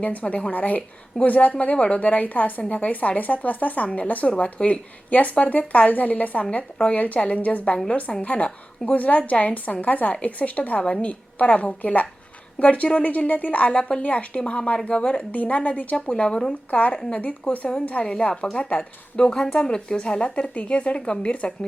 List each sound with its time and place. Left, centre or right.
0.0 s a woman's voice: left
16.0 s speech: left